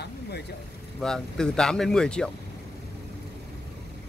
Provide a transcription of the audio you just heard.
8 đến 10 triệu. Vâng, từ 8 đến 10 triệu.